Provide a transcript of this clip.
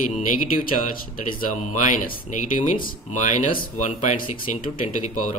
Negative charge, that is the minus, negative means minus 1.6 into 10 to the power.